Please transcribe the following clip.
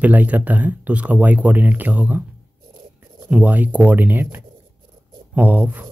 पे लाई करता है तो उसका वाई कोऑर्डिनेट क्या होगा, Y coordinate of.